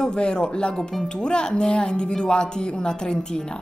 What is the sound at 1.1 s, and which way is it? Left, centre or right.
Speech, left.